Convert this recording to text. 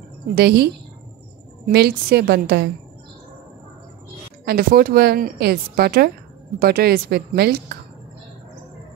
दही milk से बनता है। And the fourth one is butter. Butter is with milk.